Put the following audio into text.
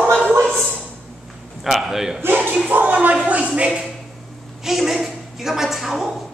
My voice. Ah, there you are. Yeah, keep following my voice, Mick. Hey, Mick, you got my towel?